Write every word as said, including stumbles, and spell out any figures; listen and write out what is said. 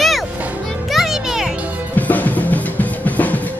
Two, gummy bears.